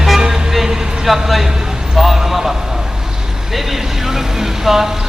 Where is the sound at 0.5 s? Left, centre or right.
Centre.